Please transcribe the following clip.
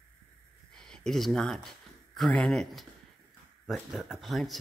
It is not granite, but the appliances.